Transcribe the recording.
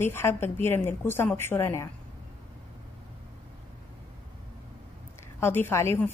هضيف حبة كبيرة من الكوسة مبشورة ناعم. هضيف عليهم.